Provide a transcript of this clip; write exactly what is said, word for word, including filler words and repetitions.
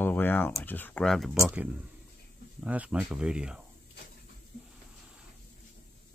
All the way out. I just grabbed a bucket and let's make a video.